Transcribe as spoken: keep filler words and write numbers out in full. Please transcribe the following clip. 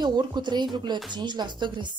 Iaurt cu trei virgulă cinci la sută grăsime.